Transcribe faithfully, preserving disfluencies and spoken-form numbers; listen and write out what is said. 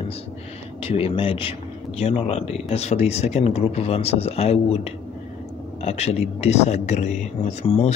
To emerge generally. As for the second group of answers, I would actually disagree with most.